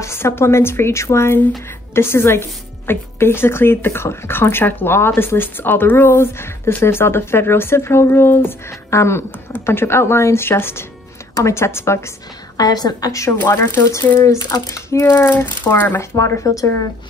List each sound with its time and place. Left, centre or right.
0.0 s speech: left
12.5 s a woman's voice: left
13.4 s speech: left
14.2 s speech: left
15.0 s speech: left
16.0 s speech: left